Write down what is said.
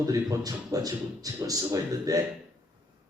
들이 본 전부 지금 책을 쓰고 있는데.